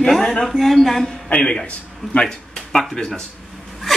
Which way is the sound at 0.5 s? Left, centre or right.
Centre.